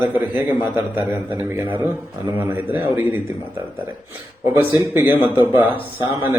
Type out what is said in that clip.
ಸಾಧಕರು ಹೇಗೆ ಮಾತಾಡ್ತಾರೆ ಅಂತ ನಿಮಗೇನಾದ್ರು ಅನುಮಾನ ಇದ್ದರೆ ಅವರು ಈ ರೀತಿ ಮಾತಾಡ್ತಾರೆ. ಒಬ್ಬ ಶಿಲ್ಪಿಗೆ ಮತ್ತೊಬ್ಬ ಸಾಮಾನ್ಯ.